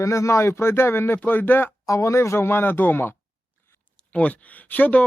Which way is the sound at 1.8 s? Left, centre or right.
Left.